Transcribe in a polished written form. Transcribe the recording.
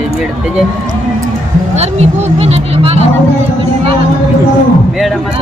મેળ થઈ જાય. ગરમી બહુ છે ને એટલે બહાર. મેળામાં.